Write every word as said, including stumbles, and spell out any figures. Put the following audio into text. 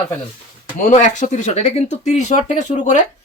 Panel মনো একশো তিরিশ watt. এটা কিন্তু তিরিশ ওয়াট থেকে শুরু করে।